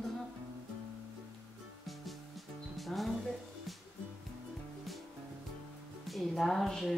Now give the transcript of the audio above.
J'épingle. Et là, je